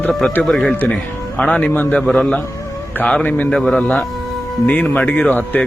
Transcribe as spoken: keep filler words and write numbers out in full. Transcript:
ಪ್ರತಿಯೊಬ್ಬರಿಗೆ ಹೇಳ್ತೀನಿ, ಹಣ ನಿಮ್ಮಿಂದ ಬರೋಲ್ಲ, ಕಾರ್ ನಿಮ್ಮಿಂದ ಬರೋಲ್ಲ, ನೀನು ಮಡಗಿರೋ ಹತ್ತೆ.